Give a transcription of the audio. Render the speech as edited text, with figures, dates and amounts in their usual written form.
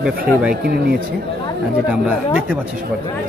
ব্যবসায়ী ভাই কিনে নিয়েছে, যেটা আমরা দেখতে পাচ্ছি সবার।